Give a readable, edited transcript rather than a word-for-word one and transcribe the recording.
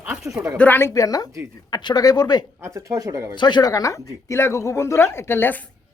800 টাকা। তো running pair না? জি। 800 টাকায় পড়বে। আচ্ছা, 600 টাকা ভাই। 600 টাকা না? জি। তিলা গুগু বন্ধুরা, একটা লেস।